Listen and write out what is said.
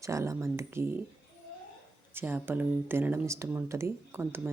చాలామందికి చేపలు తినడం ఇష్టం ఉంటుంది, కొంతమంది.